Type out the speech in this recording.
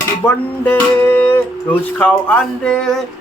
বন্ডে, রোজ খাও আন্ডে।